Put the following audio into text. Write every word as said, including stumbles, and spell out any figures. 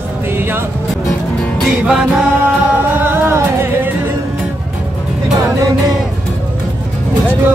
दीवाना है दिल दीवाने ने।